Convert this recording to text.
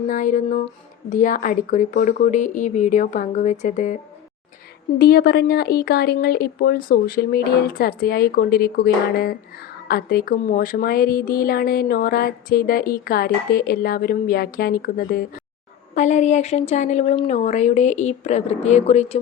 എന്നായിരുന്നു ദിയ അടിക്കുറിപ്പോടുകൂടി ഈ വീഡിയോ പങ്കുവച്ചത്. ദിയ പറഞ്ഞ ഈ കാര്യങ്ങൾ ഇപ്പോൾ സോഷ്യൽ മീഡിയയിൽ ചർച്ചയായി കൊണ്ടിരിക്കുകയാണ്. അത്രയ്ക്കും മോശമായ രീതിയിലാണ് നോറ ചെയ്ത ഈ കാര്യത്തെ എല്ലാവരും വ്യാഖ്യാനിക്കുന്നത്. പല റിയാക്ഷൻ ചാനലുകളും നോറയുടെ ഈ പ്രവൃത്തിയെക്കുറിച്ചും.